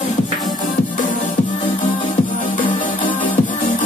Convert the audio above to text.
(no speech)